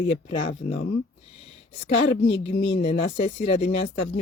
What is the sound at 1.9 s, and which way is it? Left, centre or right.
Speech, left.